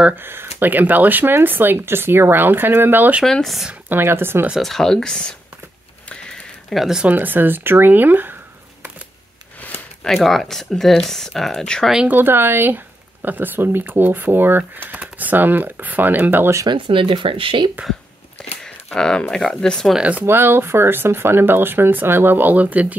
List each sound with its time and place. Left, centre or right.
0.1 s speech: right
3.3 s speech: centre
3.9 s speech: right
4.6 s speech: centre
6.0 s a sound: centre
6.7 s speech: centre
7.0 s speech: right
10.0 s speech: centre
12.1 s speech: right
16.6 s speech: right
18.6 s speech: centre
20.0 s speech: right
20.2 s speech: right